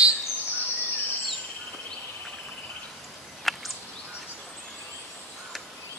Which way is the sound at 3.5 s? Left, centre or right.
Centre.